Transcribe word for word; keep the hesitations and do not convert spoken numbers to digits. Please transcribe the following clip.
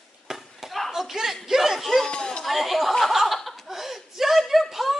Oh, get it, get it, get it. Jen, your paw.